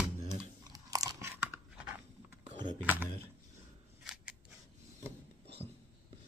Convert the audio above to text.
Karabinlər. Baxın.